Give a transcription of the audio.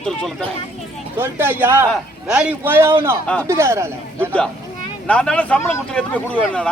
சொல்ல தரேன். சொல்லிட்டு ஐயா, வேலைக்கு போய் ஆகணும். துட்டு கேக்குறாள். துட்டா? நான் தானே சம்பளம் கொடுத்து எடுத்து போய் கொடுக்க வேணாடா.